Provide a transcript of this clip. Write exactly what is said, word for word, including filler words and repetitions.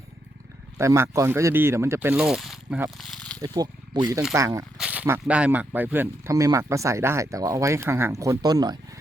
แต่หมักก่อนก็จะดีเดี๋ยวมันจะเป็นโรคนะครับไอ้พวกปุ๋ยต่างๆอ่ะหมักได้หมักไปเพื่อนถ้าไม่หมักก็ใส่ได้ แต่ว่าเอาไว้ห่างๆโคนต้นหน่อย